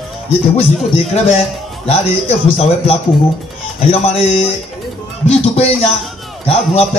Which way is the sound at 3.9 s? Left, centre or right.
Left.